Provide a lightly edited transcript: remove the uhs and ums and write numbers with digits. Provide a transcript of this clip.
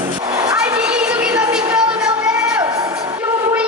Ai, que lindo que tá ficando, meu Deus!